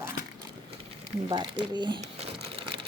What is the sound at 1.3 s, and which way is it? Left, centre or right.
Crumpling, right.